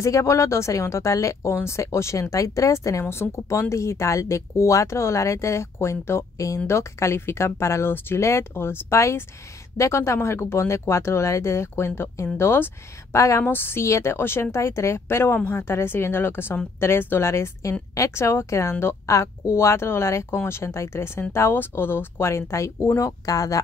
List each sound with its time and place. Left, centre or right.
0.0 s speech: left
1.5 s speech: left
6.3 s speech: left
6.7 s a woman's voice: left
13.1 s speech: left
13.4 s a woman's voice: left
13.8 s a woman's voice: left
17.3 s speech: left
22.3 s speech: left
22.9 s speech: left